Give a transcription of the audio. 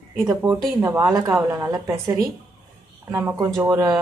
இதை போட்டு இந்த வாழைக்காவில் நல்லா பெசரி நம்ம கொஞ்சம் ஒரு